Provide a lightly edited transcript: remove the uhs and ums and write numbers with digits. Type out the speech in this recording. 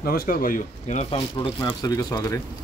नमस्कार भाइयों, NR farm product में आप सभी का स्वागत है।